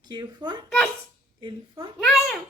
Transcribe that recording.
K for L for.